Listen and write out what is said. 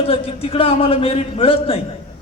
होतं की तिकडं आम्हाला मेरिट मिळत नाही.